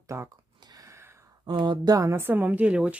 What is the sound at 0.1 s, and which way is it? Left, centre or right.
Speech, right.